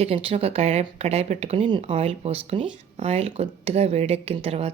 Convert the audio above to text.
కొంచెం ఒక కడాయి పెట్టుకుని ఆయిల్ పోసుకుని ఆయిల్ కొద్దిగా వేడెక్కిన తర్వాత.